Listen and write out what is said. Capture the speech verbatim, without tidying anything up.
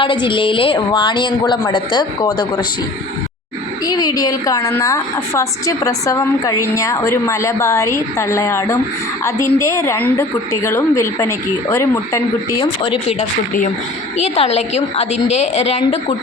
ജില്ലയിലെ വാണിയംകുളം അടുത്ത് കോതകുറിശി. ഈ വീഡിയോയിൽ കാണുന്ന ഫസ്റ്റ് പ്രസവം കഴിഞ്ഞ ഒരു മലബാരി തള്ളയാടും അതിന്റെ രണ്ട് കുട്ടികളും വിൽപ്പനയ്ക്ക്. ഒരു മുട്ടൻകുട്ടിയും ഒരു പിടക്കുട്ടിയും. ഈ തള്ളയ്ക്കും അതിന്റെ രണ്ട്.